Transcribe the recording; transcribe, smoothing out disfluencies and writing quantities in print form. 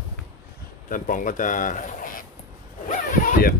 อาจารย์ป๋องก็จะ เปลี่ยน